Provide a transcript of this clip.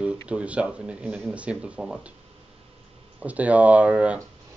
to yourself in a simple format. Because they are.